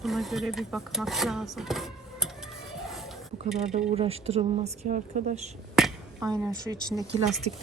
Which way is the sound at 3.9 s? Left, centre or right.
Right.